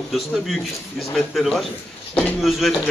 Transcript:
Noktasında büyük hizmetleri var. Büyük özveriyle.